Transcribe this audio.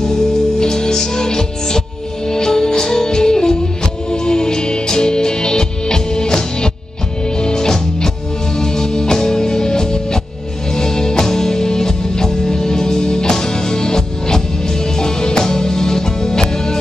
Wish I could say I'm happily.